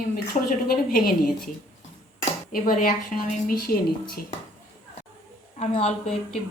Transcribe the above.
ছোটো ছোটো করে ভেঙে নিয়েছি। এবারে একসঙ্গে আমি মিশিয়ে নিচ্ছি। আমি অল্প একটি।